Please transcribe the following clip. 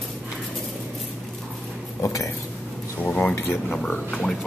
Okay, so we're going to get number 25.